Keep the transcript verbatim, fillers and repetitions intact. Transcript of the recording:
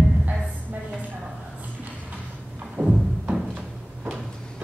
As many as time allows.